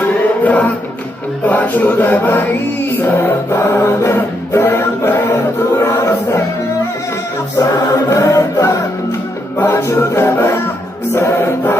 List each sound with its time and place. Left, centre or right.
0.4 s music: centre
1.5 s chant: left
8.1 s music: left
9.7 s music: left